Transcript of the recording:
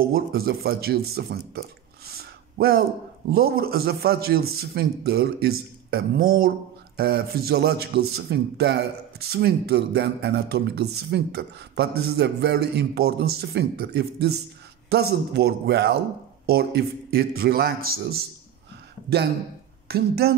Esophageal sphincter. Well, lower esophageal sphincter is a more physiological sphincter than anatomical sphincter. But this is a very important sphincter. If this doesn't work well, or if it relaxes, then content